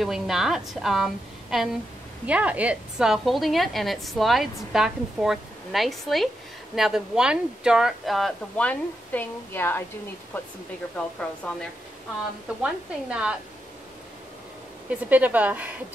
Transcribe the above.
Doing that. And yeah, it's holding it, and it slides back and forth nicely. Now the one thing, yeah, I do need to put some bigger Velcros on there. The one thing that is a bit of a